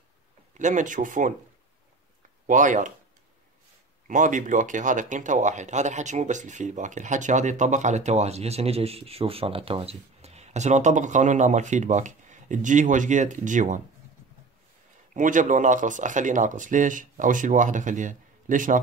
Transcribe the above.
لما تشوفون wire ما بي بلوكي، هذا قيمته واحد. هذا الحكي مو بس ال feedback، الحكي هذا يطبق على التوازي. هسه نيجي نشوف شلون على التوازي. هسه لو نطبق القانون مال ال feedback، ال G هو ايش قد؟ G 1. موجب لو ناقص؟ اخليه ناقص. ليش؟ أول شيء الواحد أخليها، ليش ناقص؟